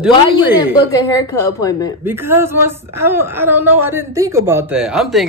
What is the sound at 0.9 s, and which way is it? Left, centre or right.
Speech, centre.